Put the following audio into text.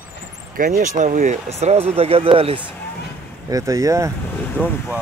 Конечно, вы сразу догадались. Это я, Дон Пабло.